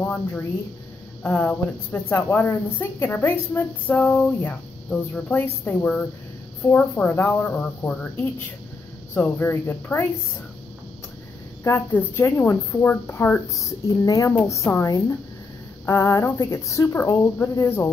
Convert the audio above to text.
Laundry when it spits out water in the sink in our basement. So yeah, those replaced. They were 4 for $1 or a quarter each. So very good price. Got this genuine Ford Parts enamel sign. I don't think it's super old, but it is old.